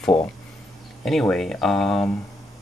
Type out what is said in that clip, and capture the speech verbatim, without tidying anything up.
Four. Anyway, um.